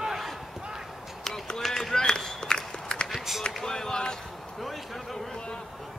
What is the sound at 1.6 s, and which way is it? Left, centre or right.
Run, centre.